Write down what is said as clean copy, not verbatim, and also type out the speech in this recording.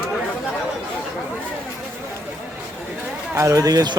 আর ওইদিকে।